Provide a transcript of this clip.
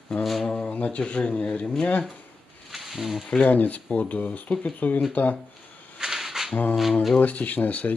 Натяжение ремня, фланец под ступицу винта, эластичное